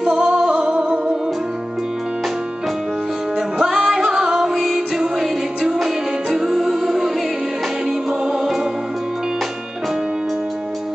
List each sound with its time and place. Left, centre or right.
0.0 s music: centre
0.5 s music: right
3.3 s music: centre